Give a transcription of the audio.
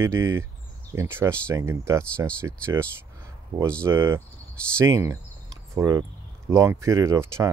Really interesting in that sense. It just was seen for a long period of time.